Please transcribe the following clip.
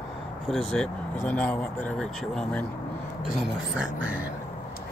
For the zip, because I know I won't be able to reach it when I'm in, because I'm a fat man.